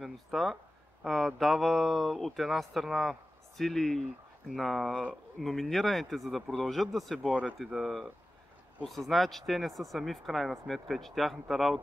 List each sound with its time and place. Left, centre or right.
0.0 s speech: centre